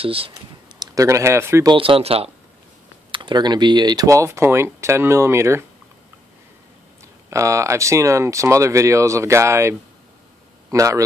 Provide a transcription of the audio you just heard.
They're going to have three bolts on top that are going to be a 12.10 millimeter. I've seen on some other videos of a guy not really.